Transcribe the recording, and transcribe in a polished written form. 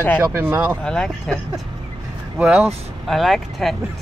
Shopping mall. I like tent. Where else? I like tent.